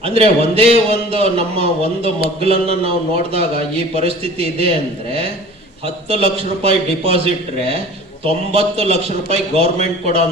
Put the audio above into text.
ಅಂದರೆ ಒಂದೇ ಒಂದು ನಮ್ಮ ಒಂದು ಮಗ್ಗಲನ್ನು ನಾವು ನೋಡಿದಾಗ ಈ ಪರಿಸ್ಥಿತಿ ಇದೆ ಅಂದರೆ 10 ಲಕ್ಷ ರೂಪಾಯಿ ಡಿಪಾಸಿಟ್ರೆ 90 ಲಕ್ಷ ರೂಪಾಯಿ ಗೌರ್ಮೆಂಟ್ ಕೊಡೋ.